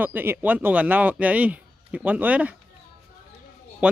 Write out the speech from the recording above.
¿Y cuánto ganaba usted ahí? ¿Y cuánto era?